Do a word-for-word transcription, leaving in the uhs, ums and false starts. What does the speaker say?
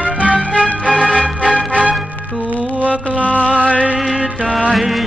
ตัวไกลใจ